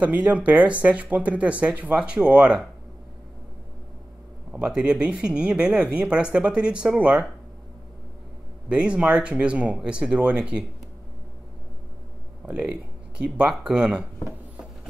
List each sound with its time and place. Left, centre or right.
0.0 s speech: right
4.5 s speech: centre
8.6 s speech: centre
12.4 s speech: centre